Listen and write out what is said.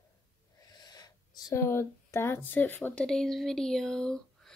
So that's it for today's video.